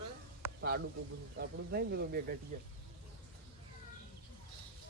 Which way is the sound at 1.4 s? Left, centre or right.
Right.